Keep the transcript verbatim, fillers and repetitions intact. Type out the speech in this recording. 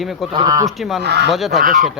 ডিমে কতটুকু পুষ্টিমান বজায় থাকে সেটা।